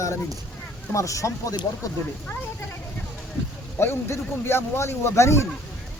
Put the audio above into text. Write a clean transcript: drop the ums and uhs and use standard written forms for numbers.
আলামিন তোমার সম্পদে বরকত দেবে। ওয়া ইউমদিদুকুম বিআমওয়ালিন ওয়া বানিন।